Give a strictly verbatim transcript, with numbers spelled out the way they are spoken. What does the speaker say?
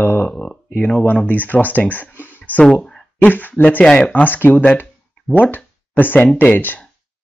uh, you know, one of these frostings. So if let's say I ask you that what percentage